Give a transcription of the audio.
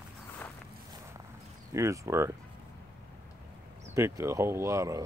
Here's where I picked a whole lot of